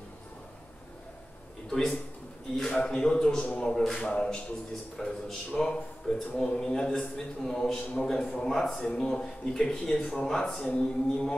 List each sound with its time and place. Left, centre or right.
1.7 s a man's voice: centre
3.7 s speech: centre